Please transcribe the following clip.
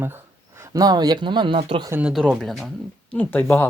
Вона, як на мене, вона трохи недороблена. Ну, та й багато.